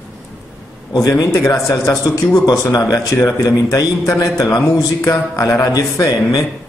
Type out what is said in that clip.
Ovviamente grazie al tasto Cube possono accedere rapidamente a internet, alla musica, alla radio FM.